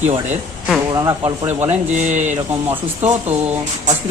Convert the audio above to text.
ওয়ার্ডের। তো ওনারা কল করে বলেন যে এরকম অসুস্থ, তো হসপিটাল।